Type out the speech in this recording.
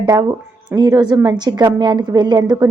ఈరోజు మంచి గమ్యానికి వెళ్ళేందుకు.